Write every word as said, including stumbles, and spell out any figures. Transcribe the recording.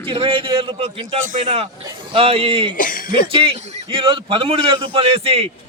ఇరవై ఐదు వేల రూపాయల క్వింటాల్ పైన ఆ, ఈ మిర్చి ఈ రోజు పదమూడు వేల రూపాయలు వేసి.